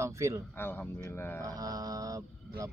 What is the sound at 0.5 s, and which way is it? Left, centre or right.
Speech, centre.